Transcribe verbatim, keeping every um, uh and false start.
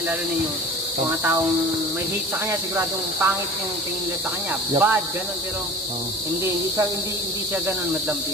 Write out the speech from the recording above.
Lalo na yung mga taong may hate sa kanya, siguradong pangit yung tingin nila sa kanya. Yep. Bad, ganun, pero Oo. hindi, hindi siya, hindi, hindi siya ganun, madlang.